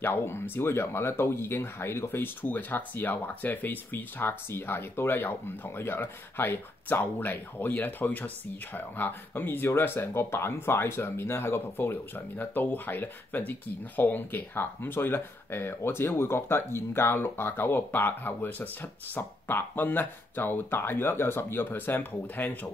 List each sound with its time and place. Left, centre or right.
0.0 s speech: left